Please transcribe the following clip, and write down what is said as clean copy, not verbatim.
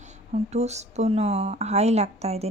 ಒಂದು 2 spoon oil ಹಾಕ್ತಾಯಿದ್ದೀನಿ.